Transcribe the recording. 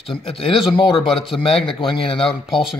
It is a motor, but it's a magnet going in and out and pulsing